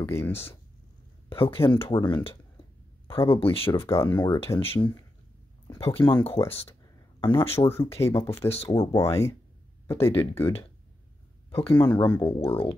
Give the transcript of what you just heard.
Games. Pokkén Tournament. Probably should have gotten more attention. Pokemon Quest. I'm not sure who came up with this or why, but they did good. Pokemon Rumble World.